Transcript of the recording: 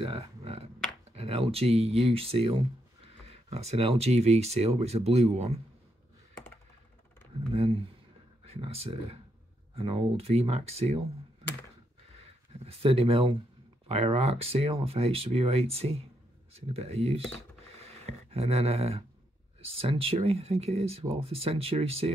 An LGU seal. That's an LGV seal, but it's a blue one. And then I think that's an old VMAX seal. A 30mm Fire Arc seal off a HW80. It's in a bit of use. And then a Century, I think it is, Walther Century seal.